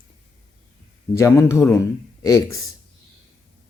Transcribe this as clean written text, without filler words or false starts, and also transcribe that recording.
যেমন ধরুন এক্স।